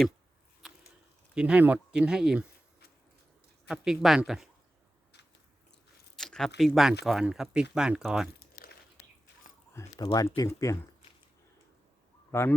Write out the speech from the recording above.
กินให้หมด กินให้อิ่ม ครับ ปิ๊กบ้านก่อน ครับ ปิ๊กบ้านก่อน ครับ ปิ๊กบ้านก่อน ตะวันเปรี้ยงๆ ร้อน